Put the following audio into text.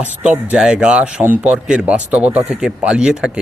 বাস্তব জায়গা, সম্পর্কের বাস্তবতা থেকে পালিয়ে থাকে।